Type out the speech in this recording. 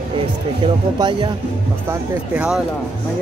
Que lo acompaña, bastante despejada la mañana.